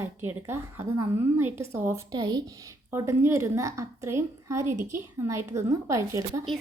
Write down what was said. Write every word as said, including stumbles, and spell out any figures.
വഴറ്റിയെടുക്കുക. അത് നന്നായിട്ട് സോഫ്റ്റായി ഉടഞ്ഞു വരുന്ന അത്രയും ആ രീതിക്ക് നന്നായിട്ട് ഇതൊന്ന് വഴറ്റിയെടുക്കുക. ഈ.